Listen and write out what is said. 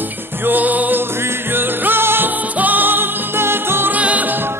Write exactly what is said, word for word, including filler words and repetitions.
یاری رفتن نداره.